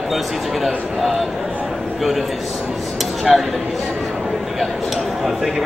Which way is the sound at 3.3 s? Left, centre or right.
Centre.